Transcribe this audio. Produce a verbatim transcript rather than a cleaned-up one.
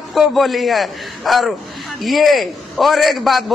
को बोली है। और ये और एक बात।